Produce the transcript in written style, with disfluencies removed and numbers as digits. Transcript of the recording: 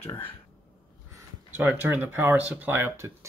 So I've turned the power supply up to